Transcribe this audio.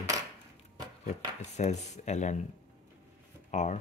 It says LNR.